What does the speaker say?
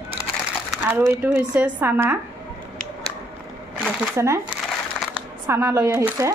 আৰু এইটো হৈছে চানা, দেখিছেনে? চানা লৈ আহিছে।